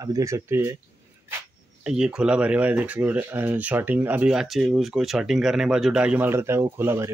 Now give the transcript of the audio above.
अभी देख सकते हैं ये खुला भरे हुआ है, देख सकते हो। शॉर्टिंग अभी अच्छे उसको शॉर्टिंग करने के बाद जो डागी माल रहता है वो खुला भरे।